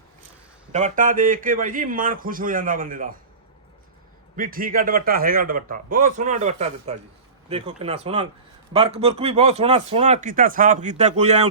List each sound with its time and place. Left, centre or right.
0.7 s a man's voice: centre
4.4 s a man's voice: right